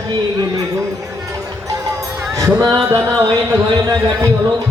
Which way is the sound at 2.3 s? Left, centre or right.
Right.